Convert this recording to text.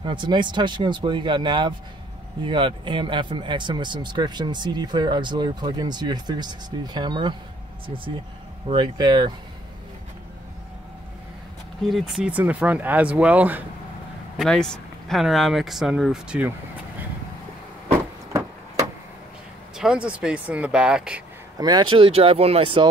Now it's a nice touchscreen display. You got nav, you got AM, FM, XM with subscription, CD player, auxiliary plugins, your 360 camera, as you can see right there. Heated seats in the front as well. Nice panoramic sunroof too. Tons of space in the back. I mean, I actually drive one myself.